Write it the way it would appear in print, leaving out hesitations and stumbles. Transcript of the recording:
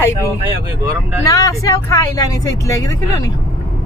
ଖାଇବିନି। ନା, ସେ ଆଉ ଖାଇଲାନି, ସେଇଥିଲାଗି ଦେଖିଲନି।